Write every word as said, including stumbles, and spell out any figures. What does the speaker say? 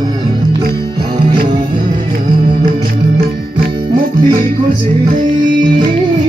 मुक्ति खोज्दै।